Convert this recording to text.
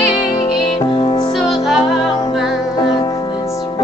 So long, my luckless.